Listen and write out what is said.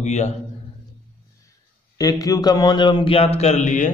गया। ए क्यूब का मान जब हम ज्ञात कर लिए।